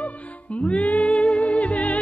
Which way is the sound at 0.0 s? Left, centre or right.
Left.